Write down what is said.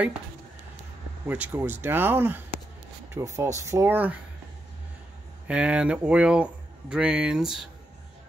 Which goes down to a false floor, and the oil drains.